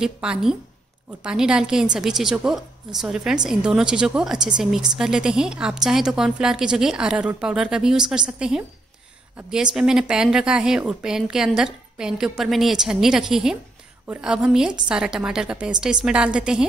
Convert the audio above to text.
पानी, और पानी डाल के इन सभी चीज़ों को, सॉरी फ्रेंड्स, इन दोनों चीज़ों को अच्छे से मिक्स कर लेते हैं। आप चाहें तो कॉर्नफ्लावर की जगह अरारोट पाउडर का भी यूज़ कर सकते हैं। अब गैस पे मैंने पैन रखा है और पैन के ऊपर मैंने ये छन्नी रखी है और अब हम ये सारा टमाटर का पेस्ट इसमें डाल देते हैं।